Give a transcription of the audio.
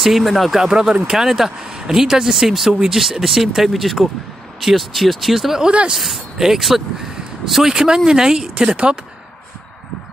Same, and I've got a brother in Canada, and he does the same. So we just, at the same time, we just go, cheers, cheers, cheers. They went, oh, that's excellent. So he came in the night to the pub.